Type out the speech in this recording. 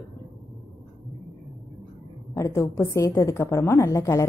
அடுத்து உப்பு சேர்த்ததுக்கப்புறமா நல்லா கிளறி.